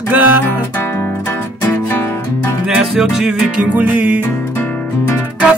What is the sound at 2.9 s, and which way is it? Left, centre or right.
Music, centre.